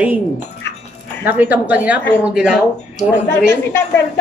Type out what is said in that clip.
Nakita mo kanina, puro dilaw, puro green. Kasi.